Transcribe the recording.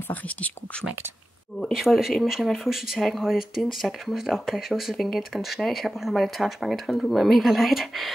Einfach richtig gut schmeckt. Ich wollte euch eben schnell mein Frühstück zeigen. Heute ist Dienstag. Ich muss jetzt auch gleich los, deswegen geht's ganz schnell. Ich habe auch noch meine Zahnspange drin, tut mir mega leid.